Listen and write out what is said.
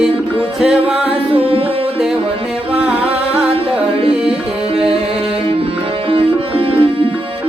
પૂછે વાસુદેવને વાતડી રે.